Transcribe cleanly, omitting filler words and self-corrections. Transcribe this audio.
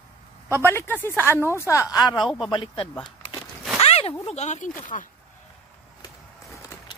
Pabalik kasi sa ano, sa araw, pabaliktad ba? Ay, nahulog ang aking kaka.